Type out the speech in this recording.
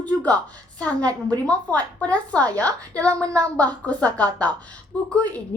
Juga sangat memberi manfaat kepada saya dalam menambah kosakata. Buku ini.